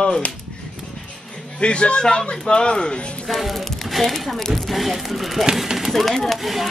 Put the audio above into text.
He's a Sam Vogue. So every time I go to Zambia, I see him there. So he ended up living.